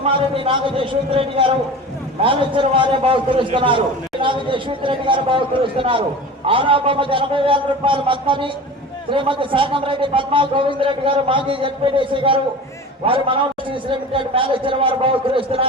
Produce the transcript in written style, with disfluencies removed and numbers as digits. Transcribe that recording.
రెడ్డి నాగ జశ్వంత్ రెడ్డి గారు మేనేజర్ వారే బహుకరిస్తున్నారు. నాగ జశ్వంత్ రెడ్డి గారు బహుకరిస్తున్నారు. ఆరో బహుమతి 80,000 రూపాయల మొత్తాన్ని శ్రీమతి శాకంరెడ్డి పద్మా గోవిందరెడ్డి గారు, మాజీ జెడ్పీటీసీ గారు, వారి మనోజ్ లిమిటెడ్ మేనేజర్ వారు బహుకరిస్తున్నారు.